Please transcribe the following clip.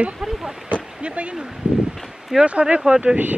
ཡོར་ཁ་རེ་ཁོ་འགྲོ།